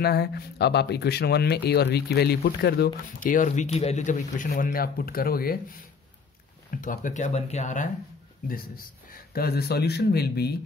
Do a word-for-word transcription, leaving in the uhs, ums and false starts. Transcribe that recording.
है। अब आप इक्वेशन वन में ए और वी की वैल्यू पुट कर दो। ए और वी की वैल्यू जब इक्वेशन वन में आप पुट करोगे तो आपका क्या बन के आ रहा है, this is the solution will be.